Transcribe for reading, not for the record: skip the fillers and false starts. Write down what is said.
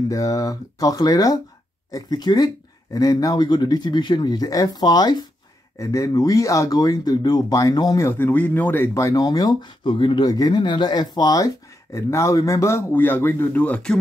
The calculator, execute it, and then now we go to distribution, which is F5, and then we are going to do binomials, and we know that it's binomial, so we're going to do again another F5, and now remember, we are going to do a